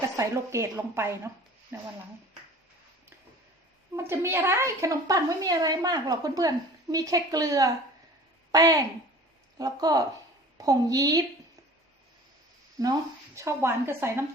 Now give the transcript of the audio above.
ก็ใส่ลูกเกดลงไปเนาะในวันหลัง มันจะมีอะไรขนมปังไม่มีอะไรมากหรอกเพื่อนๆ มีแค่เกลือ แป้ง แล้วก็ผงยีสต์ เนาะชอบหวานก็ใส่น้ำ